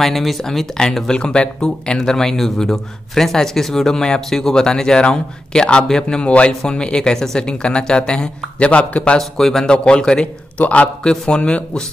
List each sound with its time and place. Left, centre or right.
0.0 s speech: centre
0.9 s speech: centre
9.2 s speech: centre
9.7 s a man's voice: centre
10.6 s a man's voice: left
11.1 s a man's voice: left